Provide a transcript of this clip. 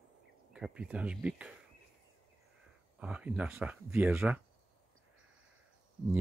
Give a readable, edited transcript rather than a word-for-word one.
Kapitan Żbik. O, i nasza wieża.